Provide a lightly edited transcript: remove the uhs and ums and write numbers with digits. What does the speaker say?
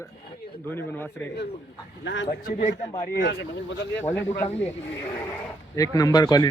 दोन्ही पण वासरे. बच्चे बी एकदम भारी आहे, क्वालिटी चांगली आहे. एक नंबर क्वालिटी.